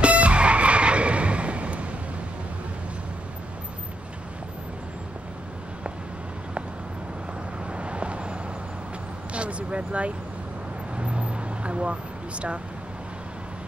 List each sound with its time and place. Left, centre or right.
0.0 s music: right
7.7 s vehicle: right